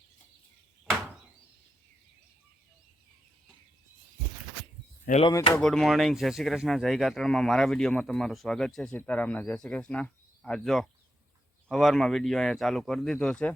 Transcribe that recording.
Hello મિત્રો, good morning, જય શ્રી કૃષ્ણ, જય ગાત્રણમાં. મારા વિડીયોમાં તમારું સ્વાગત છે. સીતારામના જય શ્રી કૃષ્ણ. આજ જો સવારમાં વિડીયો અહીંયા ચાલુ કરી દીધો છે.